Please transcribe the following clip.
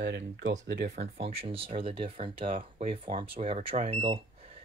Ahead and go through the different functions or the different waveforms. So we have a triangle.